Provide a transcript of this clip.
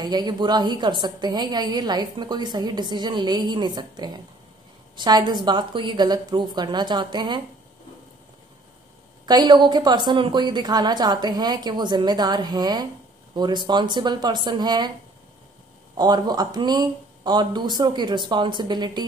या ये बुरा ही कर सकते हैं या ये लाइफ में कोई सही डिसीजन ले ही नहीं सकते हैं। शायद इस बात को ये गलत प्रूव करना चाहते हैं। कई लोगों के पर्सन उनको ये दिखाना चाहते हैं कि वो जिम्मेदार हैं, वो रिस्पॉन्सिबल पर्सन है और वो अपनी और दूसरों की रिस्पॉन्सिबिलिटी।